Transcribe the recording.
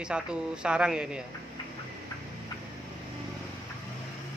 Satu sarang ya ini ya.